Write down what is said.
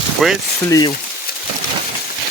Без слів.